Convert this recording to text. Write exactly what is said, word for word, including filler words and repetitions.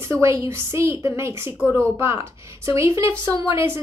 It's the way you see it that makes it good or bad. So even if someone isn't